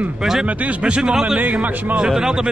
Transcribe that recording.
Wij zitten met deze maar met 9 maximaal. We zitten altijd met